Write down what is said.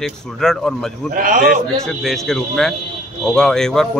एक सुदृढ़ और मजबूत देश, विकसित देश के रूप में होगा। एक बार।